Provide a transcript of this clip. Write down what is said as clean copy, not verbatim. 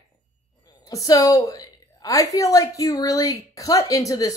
So I feel like you really cut into this